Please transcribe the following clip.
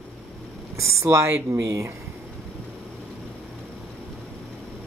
Slide Me.